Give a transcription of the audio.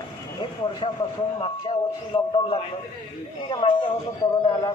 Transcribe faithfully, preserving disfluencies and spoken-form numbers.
एक वर्षापासून मागच्या वर्षी लॉकडाऊन लागलं, ठीक आहे, मान्य होतं, कोरोना आला.